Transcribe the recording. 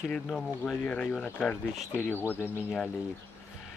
Очередному главе района каждые 4 года меняли их.